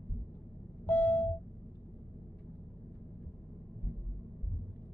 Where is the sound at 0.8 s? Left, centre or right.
Left.